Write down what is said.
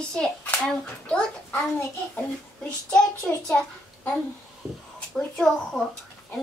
Тут вищачуся у цього.